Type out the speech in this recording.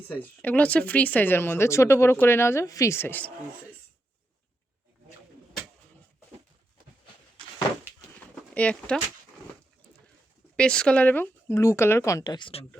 এগুলো হচ্ছে ফ্রি সাইজের মধ্যে, ছোট বড় করে নেওয়া যাবে, ফ্রি সাইজ। এই একটা পেস্ট কালার এবং blue colour contrast.